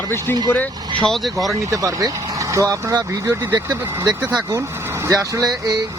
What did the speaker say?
Harvesting করে সহজে ঘরে নিতে পারবে। তো আপনারা ভিডিওটি দেখতে দেখতে থাকুন যে আসলে এই